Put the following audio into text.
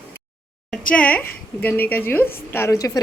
अच्छा है गन्ने का जूस। तारोचो।